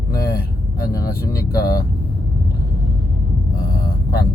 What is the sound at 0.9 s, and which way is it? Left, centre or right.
Speech, centre.